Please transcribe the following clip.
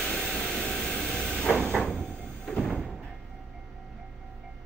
(no speech)